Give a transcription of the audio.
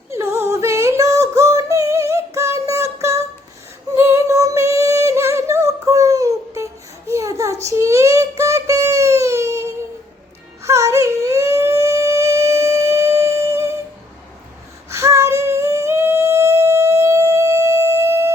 లో వెలుగునే కనక నేను మేననుకుంటే ఎద చీకటే. హరి హరి.